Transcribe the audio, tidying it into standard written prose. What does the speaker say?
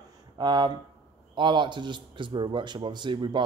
I like to just, because we're a workshop obviously, we buy